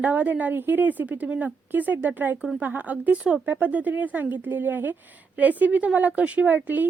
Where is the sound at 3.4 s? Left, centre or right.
Right.